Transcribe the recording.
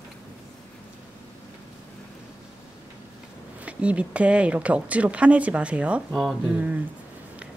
이 밑에 이렇게 억지로 파내지 마세요. 아, 네.